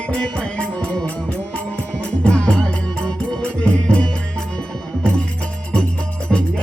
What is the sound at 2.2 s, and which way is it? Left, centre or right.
Music, left.